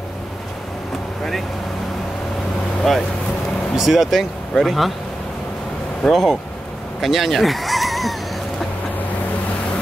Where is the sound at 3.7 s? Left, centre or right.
Centre.